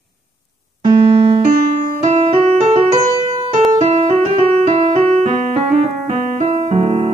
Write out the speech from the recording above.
(no speech)